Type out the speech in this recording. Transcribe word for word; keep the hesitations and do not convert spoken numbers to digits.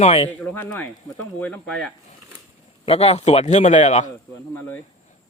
หน่อย เอกลงหันหน่อยมันต้องโวยลำไปอ่ะ แล้วก็สวนขึ้นมาเลยเหรอ เออสวนเข้ามาเลย